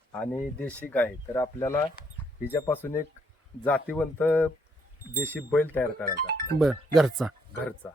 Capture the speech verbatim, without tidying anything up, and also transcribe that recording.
आणि देशी गाय, तर आपल्याला हिच्यापासून एक जातीवंत देशी बैल तयार करायचा. बर, घरचा. घरचा.